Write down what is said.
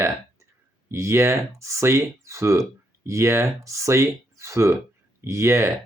Ye, si, fü. Ye, si, fü. Ye.